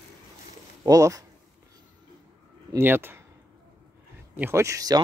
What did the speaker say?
Олаф? Нет. Не хочешь? Все.